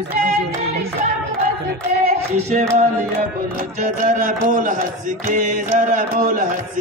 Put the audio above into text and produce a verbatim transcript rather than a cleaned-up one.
तेरे शौक बसते। शीशे वाली बलोच जरा बोल हंस के, जरा बोल हंस।